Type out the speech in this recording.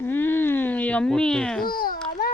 Yummy.